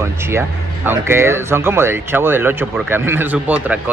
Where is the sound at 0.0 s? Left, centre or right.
Centre.